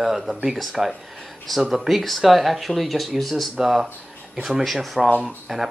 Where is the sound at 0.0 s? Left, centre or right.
Centre.